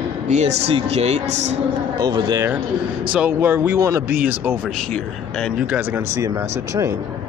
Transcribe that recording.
BNC gates over there. So where we want to be is over here, and you guys are going to see a massive train.